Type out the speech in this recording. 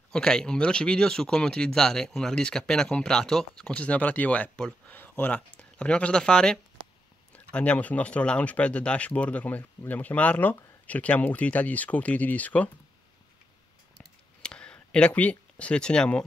Ok, un veloce video su come utilizzare un hard disk appena comprato con sistema operativo Apple. Ora, la prima cosa da fare, andiamo sul nostro Launchpad, dashboard, come vogliamo chiamarlo, cerchiamo utilità disco, utility disco, e da qui selezioniamo